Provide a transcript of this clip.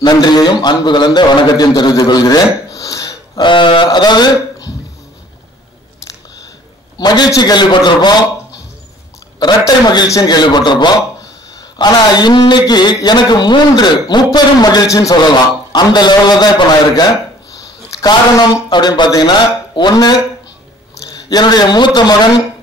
நன்றியையும் அன்பு கலந்த வணக்கத்தையும் தெரிவித்துக் கொள்கிறேன். அதாவது மகிழ்ச்சி கேள்விப்பட்டிருப்போம், இரட்டை மகிழ்ச்சின்னு கேள்விப்பட்டிருப்போம். ஆனா இன்னைக்கு எனக்கு மூன்று முப்பெரும் மகிழ்ச்சின்னு சொல்லலாம். அந்த லெவல்ல தான் இப்ப நான் இருக்கேன். காரணம் அப்படின்னு பாத்தீங்கன்னா, ஒண்ணு, என்னுடைய மூத்த மகன்.